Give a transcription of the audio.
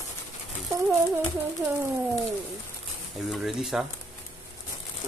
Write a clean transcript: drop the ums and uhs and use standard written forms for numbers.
I will release, ha?